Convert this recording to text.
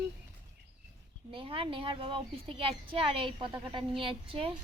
নেহার বাবা অফিস থেকে আসছে আর এই পতাকাটা নিয়ে যাচ্ছে।